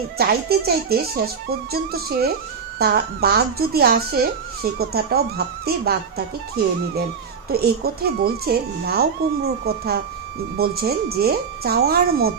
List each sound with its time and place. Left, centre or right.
0.2 s speech: right
7.5 s speech: right